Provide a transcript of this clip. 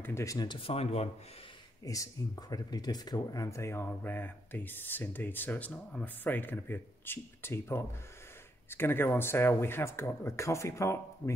Condition, and to find one is incredibly difficult, and they are rare beasts indeed. So it's not, I'm afraid, going to be a cheap teapot. It's going to go on sale. We have got the coffee pot, we